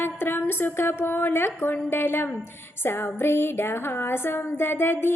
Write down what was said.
वक्त्रं सुखपोलकुण्डलं सव्रीडहासं ददति.